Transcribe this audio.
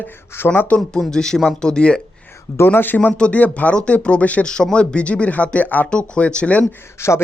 সনাতনপুঞ্জি সীমান্ত দিয়ে। ডোনা সীমান্ত দিয়ে ভারতে প্রবেশের সময় বিজিবির হাতে আটক হয়েছিলেন সাবেক।